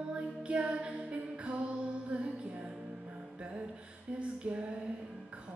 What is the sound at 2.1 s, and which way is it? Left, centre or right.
Music, right.